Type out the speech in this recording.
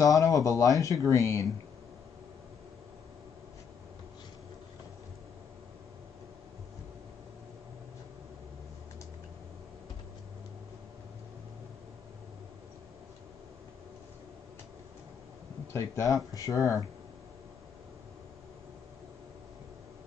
Auto of Elijah Green. Take that for sure.